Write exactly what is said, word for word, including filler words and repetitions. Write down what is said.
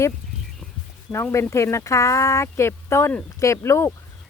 น้องเบนเทนนะคะ เก็บต้น เก็บลูก